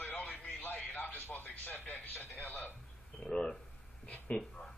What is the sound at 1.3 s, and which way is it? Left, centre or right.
Music, left.